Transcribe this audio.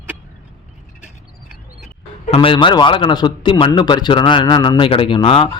நம்ம இது மாதிரி வாழைக்கண்ணை சுற்றி மண் பறிச்சுறோன்னா என்ன நன்மை கிடைக்கும்னா,